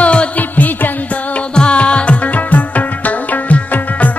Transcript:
ديپي چند ڀاء.